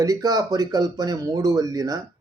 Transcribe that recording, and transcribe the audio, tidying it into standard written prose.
ಕಲಿಕಾ ಪರಿಕಲ್ಪನೆ ಮೂಡುವಲ್ಲಿನ.